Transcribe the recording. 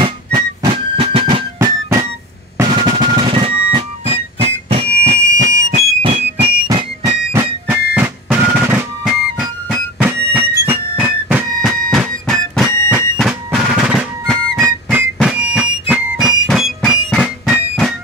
(no speech)